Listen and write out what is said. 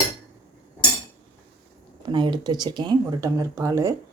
இப்போ நான் எடுத்து வச்சுருக்கேன் ஒரு டம்ளர் பால்.